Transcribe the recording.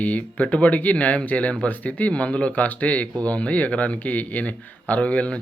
పెట్టుబడికి న్యాయం చేయలేని పరిస్థితి. మందుల కాస్టే ఎక్కువగా ఉంది. ఎకరానికి 60,000 నుంచి.